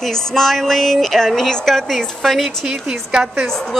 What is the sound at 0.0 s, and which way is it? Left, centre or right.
Speech, centre.